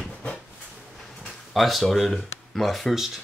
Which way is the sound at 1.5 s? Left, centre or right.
Centre.